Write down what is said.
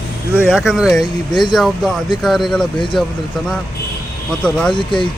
ಇದು ಯಾಕಂದರೆ ಈ ಅಧಿಕಾರಿಗಳ ಬೇಜವಾಬ್ದಾರಿತನ ಮತ್ತು ರಾಜಕೀಯ.